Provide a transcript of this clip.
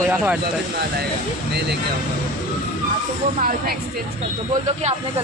असं वाटतं. माल आएगा, मैं लेके आऊंगा. हाँ, तो वो माल में एक्सचेंज कर दो, बोल दो कि आपने.